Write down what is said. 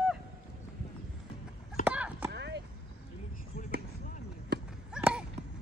Je moet je volleybal slaan hier.